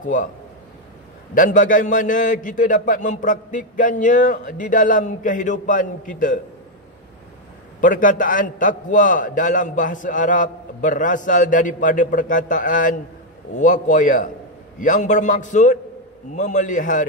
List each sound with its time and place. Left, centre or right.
0.0 s a man's voice: left
1.3 s a man's voice: left
7.8 s a man's voice: left